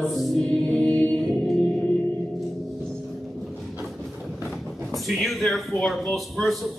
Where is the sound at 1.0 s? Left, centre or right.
Centre.